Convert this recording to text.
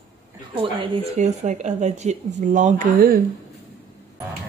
Hold like this feels like a legit vlogger.